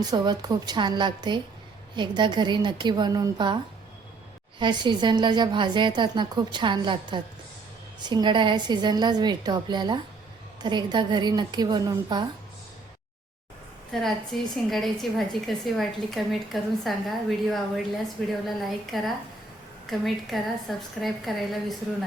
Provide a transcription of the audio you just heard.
सोबत खूप छान लागते. एकदा घरी नक्की बनवून पहा. ह्या सीझनला ज्या भाज्या येतात ना, खूप छान लागतात. शिंगाडा ह्या सीझनलाच भेटतो आपल्याला, तर एकदा घरी नक्की बनवून पहा. तर आजची शिंगाड्याची भाजी कशी वाटली कमेंट करून सांगा. व्हिडिओ आवडल्यास व्हिडिओला लाईक करा, कमेंट करा, सबस्क्राईब करायला विसरू नका.